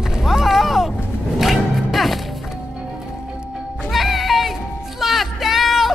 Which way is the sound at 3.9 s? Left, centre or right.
Centre.